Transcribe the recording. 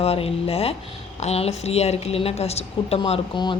வாரம் இல்லை, அதனால் ஃப்ரீயாக இருக்குது. இல்லைன்னா கூட்டமாக இருக்கும்.